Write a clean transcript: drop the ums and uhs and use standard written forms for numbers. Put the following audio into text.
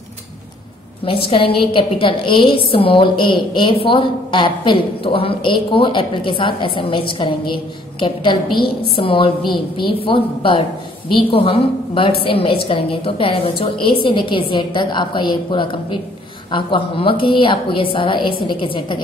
Match करेंगे। Capital A small a, A for apple, तो हम ए को एप्पल के साथ ऐसे मैच करेंगे। Capital B small b, B for bird, B को हम बर्ड से मैच करेंगे। तो प्यारे बच्चों, ए से लेके जेड तक आपका ये पूरा कंप्लीट आपका होमवर्क है। आपको ये सारा ए से लेके जेड तक।